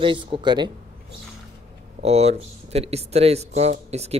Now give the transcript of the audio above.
इसको करें और फिर इस तरह इसकी।